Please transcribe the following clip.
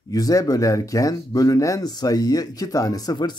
100'e bölerken bölünen sayıyı 2 tane sıfır.